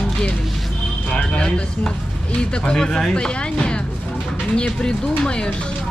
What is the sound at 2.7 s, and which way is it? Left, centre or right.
Speech, centre.